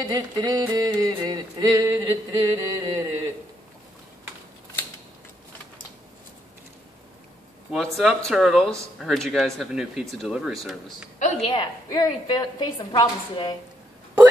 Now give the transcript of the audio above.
What's up, turtles? I heard you guys have a new pizza delivery service. Oh yeah, we already faced some problems today. But